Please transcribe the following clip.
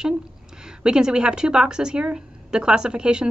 We can see we have two boxes here, the classification